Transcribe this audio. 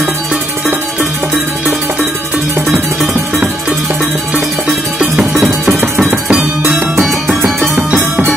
(no speech)